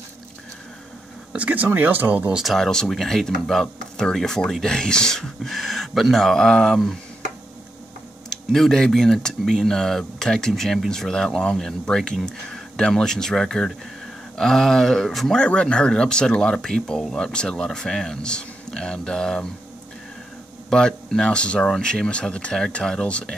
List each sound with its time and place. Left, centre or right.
1.3 s speech: right
2.3 s speech: centre
8.3 s speech: centre
20.7 s speech: centre